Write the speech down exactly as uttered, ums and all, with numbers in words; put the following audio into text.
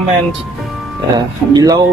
Comment uh, below.